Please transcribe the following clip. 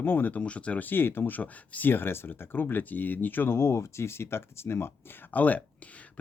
Перемовини, тому що це Росія і тому що всі агресори так роблять, і нічого нового в цій всій тактиці нема. Але